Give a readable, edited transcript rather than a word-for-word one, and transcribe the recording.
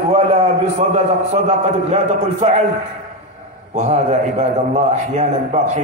ولا بصدقتك، لا تقل فعلت. وهذا عباد الله أحيانا البعض.